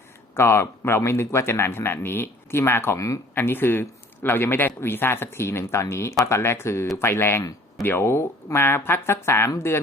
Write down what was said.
ก็เราไม่นึกว่าจะนานขนาดนี้ที่มาของอันนี้คือเรายังไม่ได้วีซ่าสักทีหนึ่งตอนนี้เพราะตอนแรกคือไฟแรง เดี๋ยวมาพักสัก3 เดือน